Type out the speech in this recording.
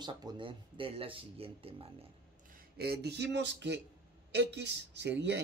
A poner de la siguiente manera. Dijimos que X sería